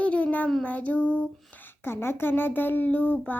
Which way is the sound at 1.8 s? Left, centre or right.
Left.